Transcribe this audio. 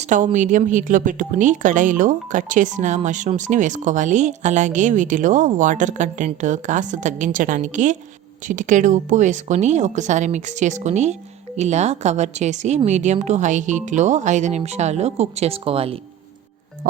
Stove medium హీట్లో పెట్టుకుని కడాయిలో cut చేసిన మష్రూమ్స్ని వేసుకోవాలి. అలాగే వీటిలో వాటర్ కంటెంట్ కాస్త తగ్గించడానికి చిటికెడు ఉప్పు వేసుకొని ఒకసారి మిక్స్ చేసుకుని ఇలా కవర్ చేసి medium to high హీట్లో 5 నిమిషాలు కుక్ చేసుకోవాలి.